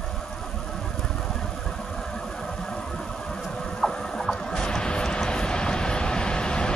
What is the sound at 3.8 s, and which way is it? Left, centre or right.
Vehicle, centre.